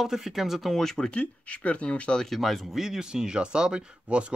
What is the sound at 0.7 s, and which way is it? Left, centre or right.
Speech, centre.